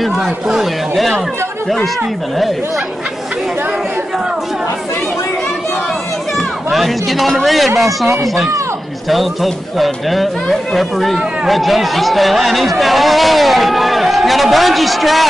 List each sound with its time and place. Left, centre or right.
0.5 s speech: centre
6.3 s speech: centre
9.1 s speech: centre